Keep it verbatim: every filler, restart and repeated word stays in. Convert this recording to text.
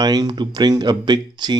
Time to bring a big change.